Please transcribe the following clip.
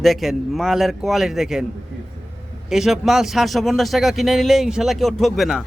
দেখেন মালের কোয়ালিটি দেখেন, এইসব মাল 750 টাকা কিনে নিলে ইনশাল্লাহ কেউ ঠকবে না।